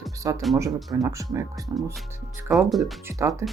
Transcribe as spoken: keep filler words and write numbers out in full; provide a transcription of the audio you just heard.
Писати, може, ви по-інакшому якось наносите. Цікаво буде почитати.